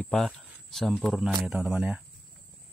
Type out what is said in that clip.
Pipa sempurna ya teman-teman ya.